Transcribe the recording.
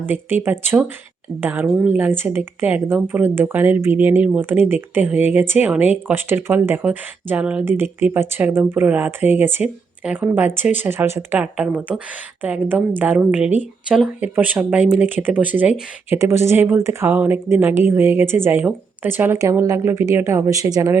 দেখতেই পাচ্ছ দারুণ লাগছে দেখতে, একদম পুরো দোকানের বিরিয়ানির মতনই দেখতে হয়ে গেছে। অনেক কষ্টের ফল, দেখো জানালা দিয়ে দেখতেই পাচ্ছ একদম পুরো রাত হয়ে গেছে। এখন বাজছে ওই 7:30 8টার মতো। তো একদম দারুণ রেডি। চলো এরপর সবাই মিলে খেতে বসে যাই। খেতে বসে যাই বলতে খাওয়া অনেক দিন আগেই হয়ে গেছে, যাই হোক। তো চলো কেমন লাগলো ভিডিওটা অবশ্যই জানাবে।